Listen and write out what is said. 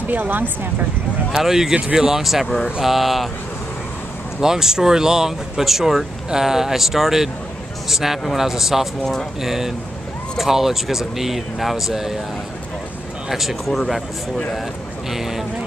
Be a long snapper? How do you get to be a long snapper? Long story long, but short. I started snapping when I was a sophomore in college because of need, and I was actually a quarterback before that. And